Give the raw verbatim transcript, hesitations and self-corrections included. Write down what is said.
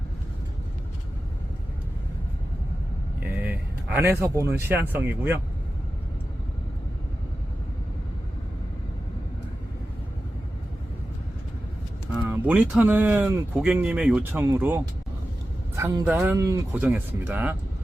예, 안에서 보는 시안성이고요. 아, 모니터는 고객님의 요청으로 상단 고정했습니다.